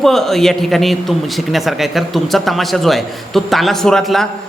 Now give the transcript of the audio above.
या ठिकाणी शिकण्यासारखा आहे, कारण तुमचा तमाशा जो आहे तो तालासुरातला.